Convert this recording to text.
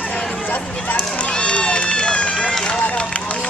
And doesn't get back to me in like, you know,